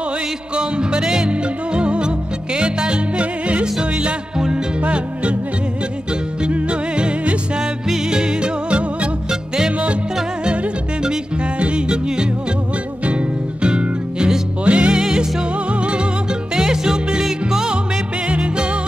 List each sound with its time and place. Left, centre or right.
0.6 s music: right
6.5 s music: right
11.6 s music: right
13.6 s music: right
15.0 s music: centre
16.5 s music: centre
18.3 s music: right